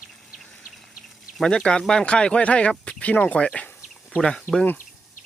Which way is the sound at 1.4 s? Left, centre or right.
Centre.